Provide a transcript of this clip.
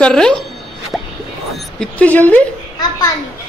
कर रहे हो इतनी जल्दी? पानी।